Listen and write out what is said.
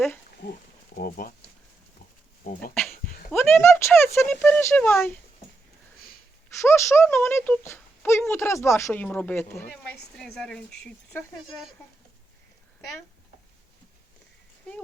Оба. Оба. Вони навчаться, не переживай. Що, що, ну вони тут поймуть раз-два, що їм робити. Вони майстри, зараз він чуть-чуть підсохне зверху. Те.